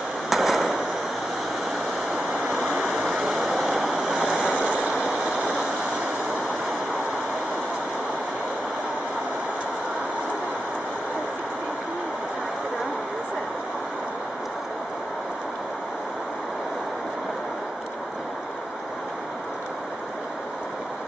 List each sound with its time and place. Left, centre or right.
0.3 s fireworks: centre
2.3 s stream: centre
2.6 s a sound: centre
4.9 s vehicle: centre